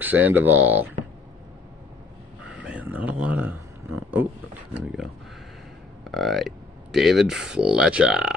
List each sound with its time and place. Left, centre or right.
0.0 s speech: centre
2.5 s speech: centre
6.1 s speech: centre